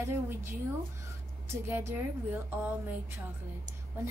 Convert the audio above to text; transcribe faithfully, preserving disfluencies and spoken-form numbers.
Together with you, together we'll all make chocolate.